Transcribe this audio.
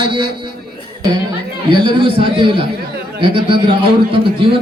ಎಲ್ಲರಿಗೂ ಸಾಧ್ಯ ಇಲ್ಲ. ಯಾಕಂತಂದ್ರೆ ಅವರು ತಮ್ಮ ಜೀವನ.